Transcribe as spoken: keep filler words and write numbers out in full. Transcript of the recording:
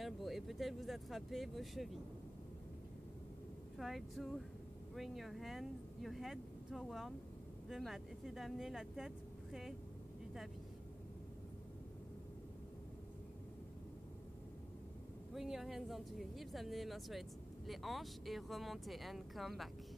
Elbow. Et peut-être vous attrapez vos chevilles. Try to bring your hand, your head toward the mat. Essayez d'amener la tête près du tapis. Bring your hands onto your hips, amenez les mains sur les, les hanches et remontez and come back.